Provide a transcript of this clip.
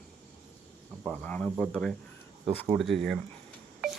അപ്പോൾ അതാണ് ഇപ്പോൾ ഇത്രയും റിസ്ക് പിടിച്ച് ചെയ്യണം.